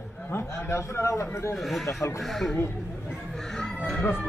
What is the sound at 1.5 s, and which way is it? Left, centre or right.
Speech, centre.